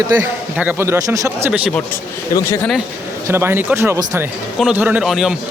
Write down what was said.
ঢাকা 15 আসন সবচেয়ে বেশি ভোট এবং সেখানে সেনাবাহিনী কঠোর অবস্থানে, কোনো ধরনের অনিয়ম।